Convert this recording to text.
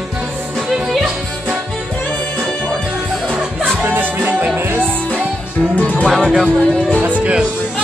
Did you finish reading Les Mis? A while ago. That's good.